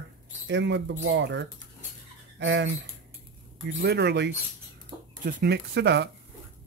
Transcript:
In with the water, and you literally just mix it up.